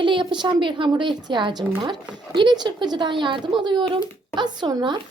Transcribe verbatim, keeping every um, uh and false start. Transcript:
Ele yapışan bir hamura ihtiyacım var. Yine çırpıcıdan yardım alıyorum. Az sonra.